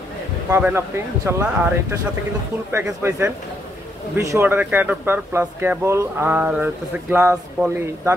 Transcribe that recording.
পাবেন আপনি ইনশাল্লাহ। আর এটার সাথে কিন্তু ফুল প্যাকেজ পাইছেন, 20 ওয়াটের একটা অ্যাডাপ্টার প্লাস কেবল আর হচ্ছে গ্লাস পলি। দামি।